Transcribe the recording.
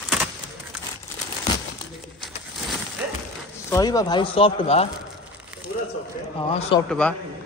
सही बा भाई, सॉफ्ट बा। हाँ, सॉफ्ट बा।